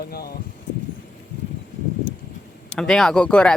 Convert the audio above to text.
Am tengok kok-kok.